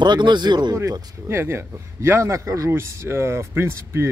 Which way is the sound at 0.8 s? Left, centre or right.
Right.